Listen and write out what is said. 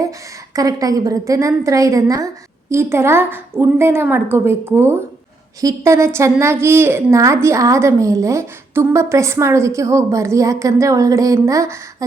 ಕರೆಕ್ಟಾಗಿ ಬರುತ್ತೆ. ನಂತರ ಇದನ್ನು ಈ ಥರ ಉಂಡೆನ ಮಾಡ್ಕೋಬೇಕು. ಹಿಟ್ಟನ್ನು ಚೆನ್ನಾಗಿ ನಾದಿ ಆದ ಮೇಲೆ ತುಂಬ ಪ್ರೆಸ್ ಮಾಡೋದಕ್ಕೆ ಹೋಗಬಾರ್ದು, ಯಾಕಂದರೆ ಒಳಗಡೆಯಿಂದ.